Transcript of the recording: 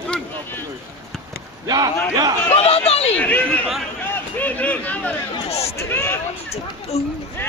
Ja, ja. Kom op, Dolly!